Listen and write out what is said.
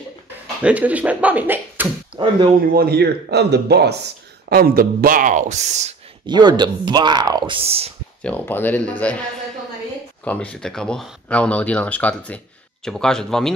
Več greš med mami, ne. I'm the only one here. I'm the boss. I'm the boss. You're the boss. Če bomo pa naredili zdaj. Kaj mislite, kaj bo? Evo navodila na škatlici. Če pokaže 2 minusa.